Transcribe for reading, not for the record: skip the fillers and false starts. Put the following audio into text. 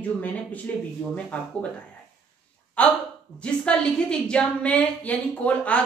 जो मैंने पिछले वीडियो में आपको बताया है। अब जिसका लिखित एग्जाम में यानी कॉल आ